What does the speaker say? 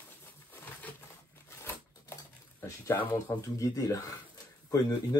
Ah, je suis carrément en train de tout guetter là. Quoi, une